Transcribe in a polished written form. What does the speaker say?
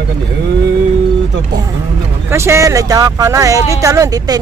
Có xe là cho con này đi cho luôn đi tiền.